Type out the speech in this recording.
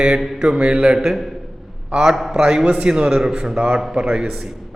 ഏറ്റവും മേളിലായിട്ട് add privacy എന്ന് പറയുന്നൊരു ഓപ്ഷൻ ഉണ്ട്. Add privacy.